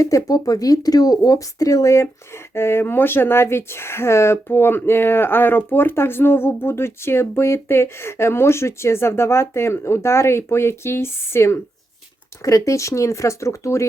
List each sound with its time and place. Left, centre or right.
0.3 s speech: left
2.3 s speech: left
12.4 s speech: left